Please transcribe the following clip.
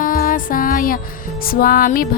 వాసాయ స్వామి.